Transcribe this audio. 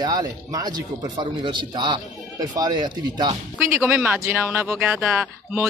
Magico per fare università, per fare attività. Quindi come immagina una Vogada moderna?